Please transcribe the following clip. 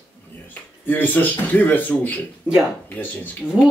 Jeste. Ili se šljive suše. Ja. Jesenske.